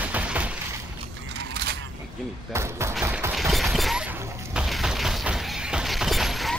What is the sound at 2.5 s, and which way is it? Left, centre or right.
Speech, centre.